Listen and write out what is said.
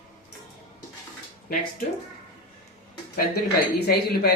Next పెద్ద ఉల్లిపాయ, ఈ సైజు ఉల్లిపాయ.